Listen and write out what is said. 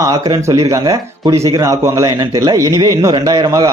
ஆக்குறேன்னு சொல்லியிருக்காங்க. கூடிய சீக்கிரம் ஆக்குவாங்களா என்னன்னு தெரியல. எனிவே இன்னும் 2000 ஆக.